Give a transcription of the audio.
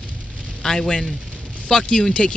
I win. Fuck you and take